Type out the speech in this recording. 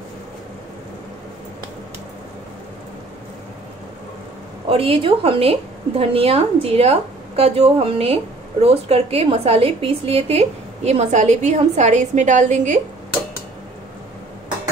और ये जो हमने धनिया जीरा का जो हमने रोस्ट करके मसाले पीस लिए थे, ये मसाले भी हम सारे इसमें डाल देंगे।